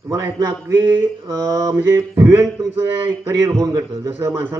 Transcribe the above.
तुम्हाला इथनं अगदी म्हणजे फ्लुएंट तुमचं करिअर होऊन जातं. जसं माणसाला.